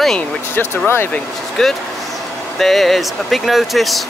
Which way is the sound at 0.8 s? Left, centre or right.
Left.